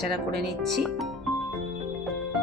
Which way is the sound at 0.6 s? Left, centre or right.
Centre.